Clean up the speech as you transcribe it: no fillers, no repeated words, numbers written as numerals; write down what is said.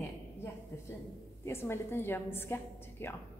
Jättefin. Det är som en liten gömd skatt tycker jag.